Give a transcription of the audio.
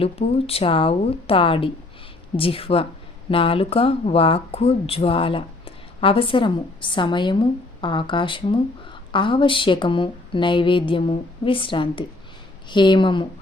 తెలుపు, చావు, తాడి. జిహ్వ నాలుక, వాక్కు, జ్వాల. అవసరము సమయము, ఆకాశము. ఆవశ్యకము నైవేద్యము, విశ్రాంతి. హేమము.